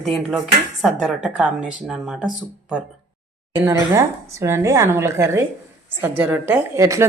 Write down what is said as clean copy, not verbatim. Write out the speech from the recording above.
దీంట్లోకి సద్ద రొట్టె కాంబినేషన్ అనమాట, సూపర్. ఫైనల్గా చూడండి అనుముల కర్రీ సజ్జ రొట్టె ఎట్లా.